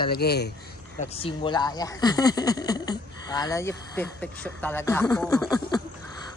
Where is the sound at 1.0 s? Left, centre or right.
Centre.